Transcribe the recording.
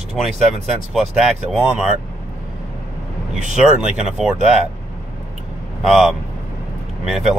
$27 plus tax at Walmart. You certainly can afford that. I mean, if it